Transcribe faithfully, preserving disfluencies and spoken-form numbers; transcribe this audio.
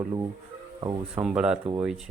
બોલવું આવું સંભળાતું હોય છે.